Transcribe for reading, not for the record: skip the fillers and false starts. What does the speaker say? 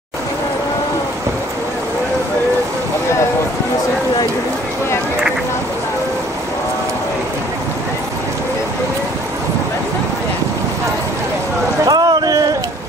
Kāore.